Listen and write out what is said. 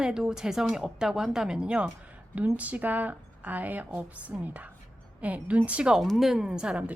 해도 재성이 없다고 한다면요, 눈치가 아예 없습니다. 예, 눈치가 없는 사람들.